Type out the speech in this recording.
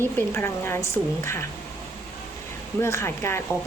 เป็นพลังงานสูงค่ะ เมื่อขาดการออก